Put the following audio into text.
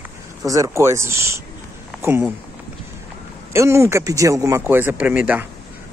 Fazer coisas comum. Eu nunca pedi alguma coisa para me dar.